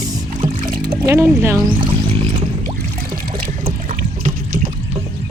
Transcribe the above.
Ganun lang.